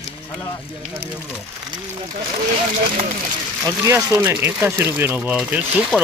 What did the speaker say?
1181 રૂપિયાનો ભાવ છે. સુપર.